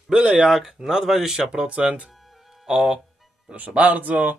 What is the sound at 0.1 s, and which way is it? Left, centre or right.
Speech, centre.